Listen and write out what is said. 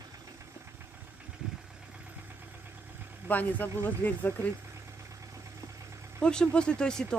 В бане забыла дверь закрыть. В общем, после той ситуации.